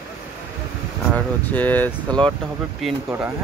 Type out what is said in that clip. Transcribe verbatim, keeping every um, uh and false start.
আর হচ্ছে সালোয়ারটা হবে প্রিন্ট করা, হ্যাঁ।